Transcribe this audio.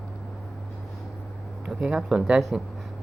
โอเคครับ สนใจ